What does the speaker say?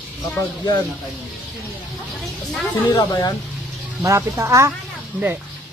Kapag yan. Sinira ba yan? Malapit na. Ah, hindi.